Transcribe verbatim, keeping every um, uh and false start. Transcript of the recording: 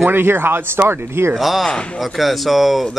Want to hear how it started here. Ah, okay. So.